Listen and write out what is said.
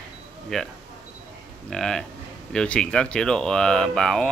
Yeah. Đấy. Điều chỉnh các chế độ báo.